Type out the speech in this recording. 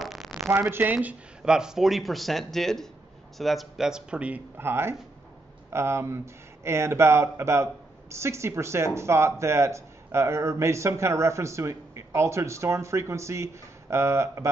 climate change. About 40% did, so that's pretty high. And about 60% thought that, or made some kind of reference to altered storm frequency. About